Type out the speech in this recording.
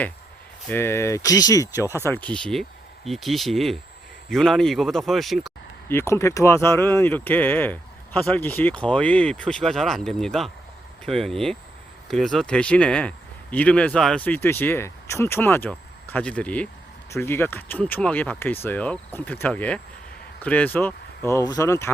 깃이 있죠. 화살 깃이. 이 깃이 유난히 이거보다 훨씬, 이 콤팩트 화살은 이렇게 화살 깃이 거의 표시가 잘 안 됩니다. 표현이. 그래서 대신에 이름에서 알 수 있듯이 촘촘하죠. 가지들이 줄기가 촘촘하게 박혀 있어요. 콤팩트하게. 그래서 우선은.